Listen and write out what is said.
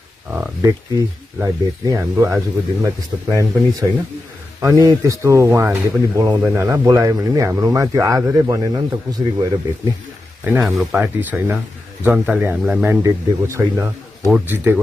व्यक्तिलाई भेट्ने हाम्रो आजको दिनमा त्यस्तो प्लान पनि छैन। अनि त्यस्तो उहाँहरूले पनि बोलाउँदैन होला, बोलायो भने पनि हाम्रोमा त्यो आधारै बनेन नि त, कसरी गएर भेट्ने होइन। हाम्रो पार्टी छैन, जनताले हामीलाई म्यान्डेट दिएको छैन, भोट जितेको।